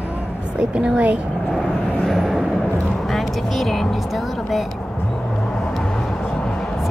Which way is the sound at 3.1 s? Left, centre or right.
Centre.